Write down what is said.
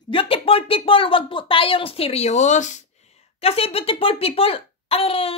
Beautiful people, wag po tayong serious. Kasi beautiful people, ang